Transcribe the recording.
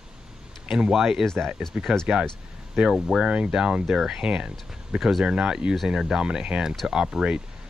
And why is that? It's because, guys, they are wearing down their hand because they're not using their dominant hand to operate.